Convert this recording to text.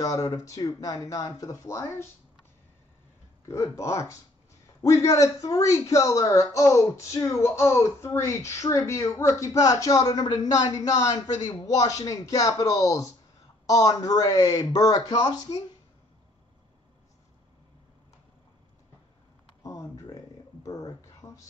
Out of 299 for the Flyers. Good box. We've got a three-color 0203 tribute rookie patch auto number to 99 for the Washington Capitals, Andre Burakovsky. Andre Burakovsky.